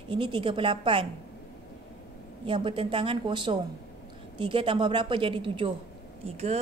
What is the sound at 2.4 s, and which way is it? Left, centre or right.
A woman's voice, right.